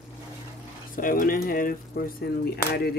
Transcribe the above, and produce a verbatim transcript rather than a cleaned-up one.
So I went ahead, of course, and we added